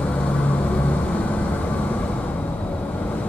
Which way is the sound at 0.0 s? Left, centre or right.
Left.